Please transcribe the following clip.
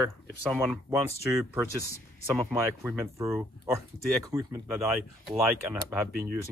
If someone wants to purchase some of my equipment through, or the equipment that I like and have been using.